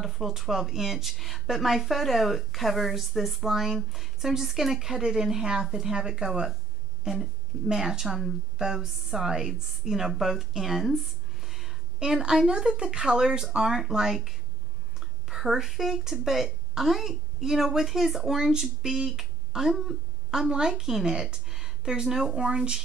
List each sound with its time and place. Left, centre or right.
0.0 s speech: centre
15.0 s a sound: centre
15.7 s speech: centre; by 22.8 s right